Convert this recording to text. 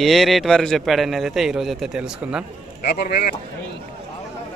ఏ rate వరకు చెప్పాడు అనేది అయితే ఈరోజు అయితే తెలుసుకుందాం.